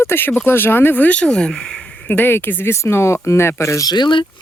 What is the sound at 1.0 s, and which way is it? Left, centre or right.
Speech, left.